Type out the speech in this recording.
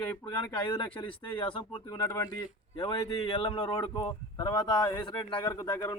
ఇప్పుడు కనుక 5 లక్షలు ఇస్తే ఈ అసంపూర్తిగా ఉన్నటువంటి ఏవైతే ఎల్లంలో రోడ్డుకు, తర్వాత ఏసిరెడ్డి నగర్కు దగ్గర.